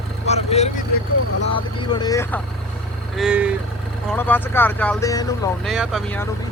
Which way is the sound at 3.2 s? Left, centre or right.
Centre.